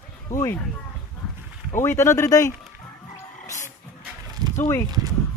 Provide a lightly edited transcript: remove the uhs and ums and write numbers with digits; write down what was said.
Uy. Uy, tanaw diri day. Psst. Suwi.